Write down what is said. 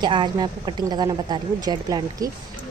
आज मैं आपको कटिंग लगाना बता रही हूँ जेड प्लांट की।